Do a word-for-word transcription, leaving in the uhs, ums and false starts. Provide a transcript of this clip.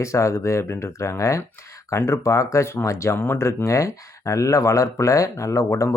ஆகுது அப்படின்னு இருக்கிறாங்க. கன்று பார்க்க சும்மா ஜம்முன்னு இருக்குங்க. நல்ல வளர்ப்பில் நல்ல உடம்பு.